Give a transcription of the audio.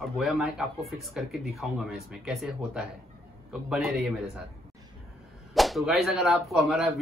और बोया माइक आपको फिक्स करके दिखाऊंगा मैं इसमें कैसे होता है, तो बने रहिए मेरे साथ। तो गाइस अगर आपको हमारा